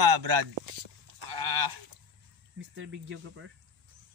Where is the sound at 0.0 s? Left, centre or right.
Right.